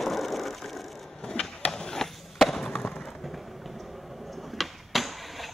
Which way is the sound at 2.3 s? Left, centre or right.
Centre.